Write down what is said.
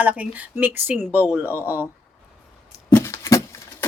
Malaking mixing bowl, oo.